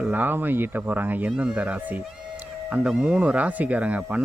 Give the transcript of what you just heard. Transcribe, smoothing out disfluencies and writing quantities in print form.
லாபம் ஈட்ட போகிறாங்க, எந்தெந்த ராசி, அந்த 3 ராசிக்காரங்க.